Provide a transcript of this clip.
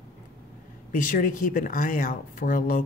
Be sure to keep an eye out for a local.